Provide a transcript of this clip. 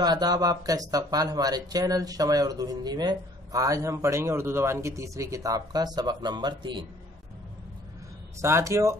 आदाब, आपका इस्तकबाल हमारे चैनल शमा उर्दू हिंदी में। आज हम पढ़ेंगे उर्दू ज़बान की तीसरी किताब का सबक नंबर 3। साथियों,